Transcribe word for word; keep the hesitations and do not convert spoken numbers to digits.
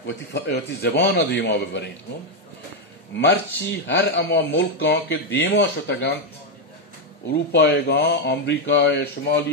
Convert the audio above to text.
وتی وتی زبان دیما ببریں۔ مرچی ہر اما ملکاں کہ دیما شتگنت، اروپا گاں، امریکا شمالی۔